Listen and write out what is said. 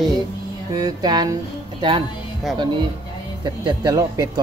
คือการอาจารย์ ครับ ตอนนี้จะเลาะเป็ดก่อน